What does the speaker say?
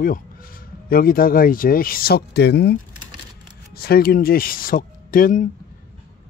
여기다가 이제 희석된 살균제 희석된.